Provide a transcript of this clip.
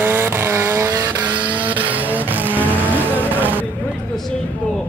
Giustamente in questo sento.